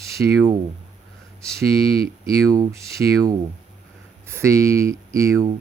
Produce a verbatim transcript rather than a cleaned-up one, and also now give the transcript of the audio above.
ชิว ชีอิว ชิว ซีอิว